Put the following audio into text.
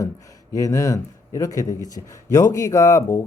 얘는 이렇게 되겠지. 여기가 뭐.